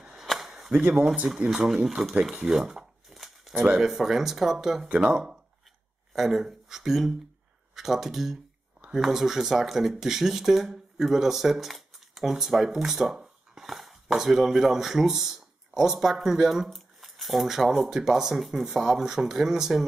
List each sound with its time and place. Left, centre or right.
0.2 s a sound: centre
1.1 s speech: centre
3.1 s a sound: centre
3.8 s speech: centre
4.8 s speech: right
6.1 s speech: centre